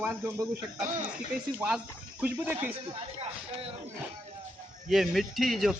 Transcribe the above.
वास घेऊन बघू शकता की इसकी कैसी वास, खुशबू देखो इसकी. ये मिट्टी जो.